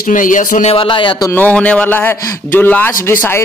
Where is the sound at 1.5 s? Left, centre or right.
Centre; by 3.4 s left.